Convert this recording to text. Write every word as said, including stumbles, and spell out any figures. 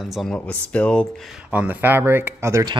On what was spilled on the fabric. Other times.